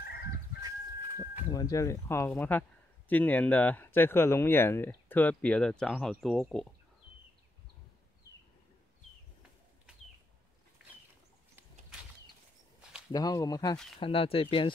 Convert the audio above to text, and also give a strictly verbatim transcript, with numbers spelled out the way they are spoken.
我们这里，好，我们看今年的这颗龙眼特别的长好多果。然后我们看看到这边。